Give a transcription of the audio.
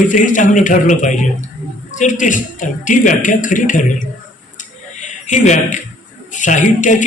तेही चांगलं ठरलं पाहिजे, तर ती व्याख्या खरी ठरेल. ही व्याख्या साहित्याची.